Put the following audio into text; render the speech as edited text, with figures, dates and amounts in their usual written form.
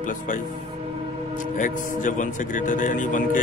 plus 5, x जब 1 से greater है यानी 1 के।